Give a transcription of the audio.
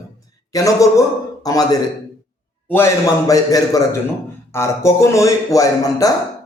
কেন করব? আমাদের ওয়াইয়ের মান বের করার জন্য। আর কখনোই ওয়াইয়ের মানটা